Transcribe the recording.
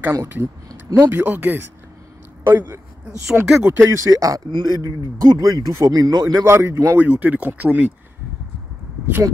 Kind of thing. No be all girls. Some girl go tell you say, ah, good way you do for me, no, e never reach the one way you take dey control me. Some.